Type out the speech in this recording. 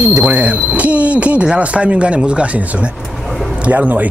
ンってこれね、キーンキーンって鳴らすタイミングがね、難しいんですよね。やるのはいい。